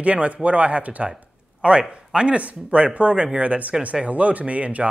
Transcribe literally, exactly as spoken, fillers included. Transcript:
Begin with, what do I have to type? All right, I'm going to write a program here that's going to say hello to me in Java.